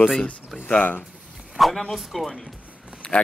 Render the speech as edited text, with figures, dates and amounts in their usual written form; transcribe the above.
Pensa, pensa. Tá. Ana Moscone. É.